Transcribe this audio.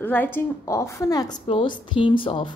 Writing often explores themes of.